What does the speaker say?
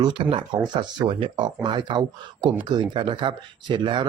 ลักษณะของสัดส่วนเนี่ยออกมาให้เขากลมกลืนกันนะครับ เสร็จแล้ว